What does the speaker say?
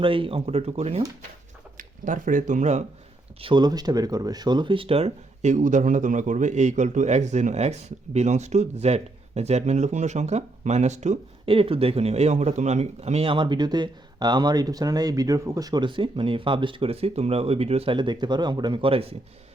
এই অঙ্কটা একটু করে নিও। তারপরে তোমরা 16 পৃষ্ঠা বের করবে। 16 পৃষ্ঠার এই উদাহরণটা তোমরা করবে, a equal to x যেন x belongs to Z, Z মানে হলো পূর্ণ সংখ্যা -2। এর একটু দেখে নিও এই অঙ্কটা তোমরা। আমি আমার ভিডিওতে, আমার ইউটিউব চ্যানেলে এই ভিডিও প্রকাশ করেছি, মানে পাবলিশ করেছি, তোমরা ওই ভিডিও চাইলে দেখতে পারো, অঙ্কটা আমি করাইছি।